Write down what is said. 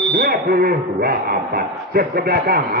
22-4. Siap ke belakang.